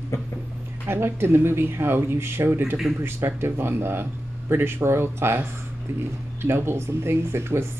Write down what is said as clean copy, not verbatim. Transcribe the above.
I liked in the movie how you showed a different perspective on the British royal class, the nobles and things. It was